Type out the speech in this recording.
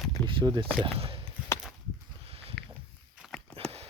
І всюди це.